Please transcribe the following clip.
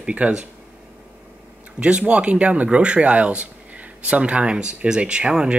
Because just walking down the grocery aisles sometimes is a challenge.